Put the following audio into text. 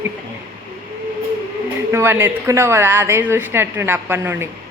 నువ్వు వాడిని ఎత్తుకున్నావు కదా, అదే చూసినట్టు అప్పటి నుండి.